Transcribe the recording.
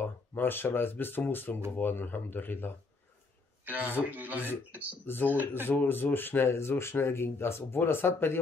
Mashallah, jetzt bist du Muslim geworden, Alhamdulillah. Ja, so schnell ging das. Obwohl, das hat bei dir